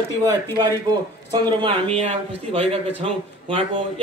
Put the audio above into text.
तिवारीको सन्दर्भमा हामी यहाँ उपस्थित भइरहेका छौँ। उहाँको।